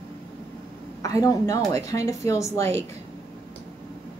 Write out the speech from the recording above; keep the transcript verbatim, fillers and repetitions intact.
I don't know. It kind of feels like